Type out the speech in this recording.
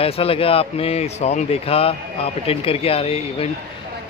ऐसा लगा आपने सॉन्ग देखा, आप अटेंड करके आ रहे इवेंट?